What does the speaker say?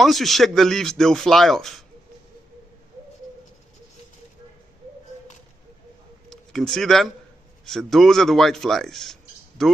Once you shake the leaves, they will fly off. You can see them? So those are the whiteflies.